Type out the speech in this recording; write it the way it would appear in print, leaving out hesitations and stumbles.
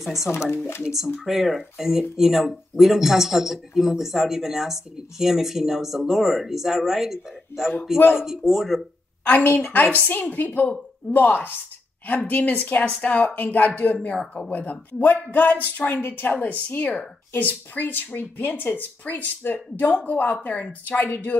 Find someone that needs some prayer. And, you know, we don't cast out the demon without even asking him if he knows the Lord. Is that right? That would be like the order. I mean, I've seen people lost, have demons cast out, and God do a miracle with them. What God's trying to tell us here is preach repentance, don't go out there and try to do